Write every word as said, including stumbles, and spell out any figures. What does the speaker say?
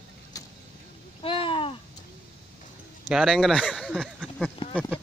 Gak ada yang kena.